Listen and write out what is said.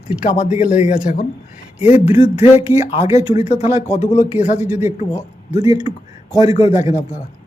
তীরটা আমার দিকে লেগে গেছে এখন। এর বিরুদ্ধে কি আগে চুনিতা থানায় কতগুলো কেস আছে যদি একটু কোয়ারি করে দেখেন আপনারা।